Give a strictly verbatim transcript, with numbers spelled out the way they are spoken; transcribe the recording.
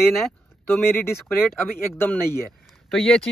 है, तो मेरी डिस्क प्लेट अभी एकदम नई है। तो ये चीज।